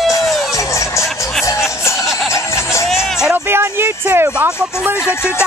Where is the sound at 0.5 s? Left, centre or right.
Left.